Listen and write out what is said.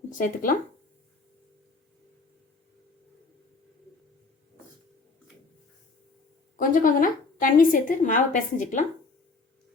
சேர்த்துக்கலாம். கொஞ்சம் கொஞ்சமாக தண்ணி சேர்த்து மாவை பிசைஞ்சிக்கலாம்.